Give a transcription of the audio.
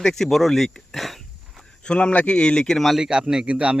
দেখছি বড় লিক, শুনলাম নাকি এই লিকের মালিক আপনি, কিন্তু আমি।